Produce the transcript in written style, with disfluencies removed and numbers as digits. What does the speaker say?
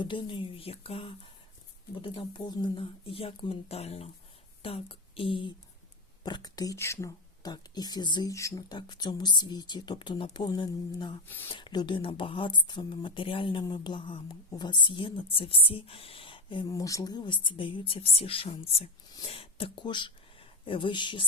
Людиною, яка буде наповнена як ментально, так і практично, так і фізично, так в цьому світі, тобто наповнена людина багатствами, матеріальними благами. У вас є на це всі можливості, даються всі шанси. Також вищі